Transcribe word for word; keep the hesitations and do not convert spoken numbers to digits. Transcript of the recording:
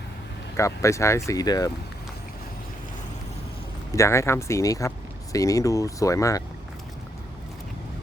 กลับไปใช้สีเดิม อยากให้ทำสีนี้ครับ สีนี้ดูสวยมาก